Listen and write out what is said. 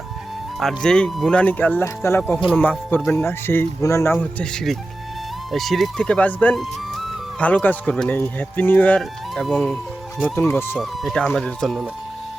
আর যেই গুনাহ নাকি আল্লাহ তাআলা কখনো মাফ করবেন না, সেই গুনার নাম হচ্ছে শিরিক। এই শিরিক থেকে বাঁচবেন, ভালো কাজ করবেন। এই happy new year এবং নতুন বছর এটা আমাদের জন্য নয়।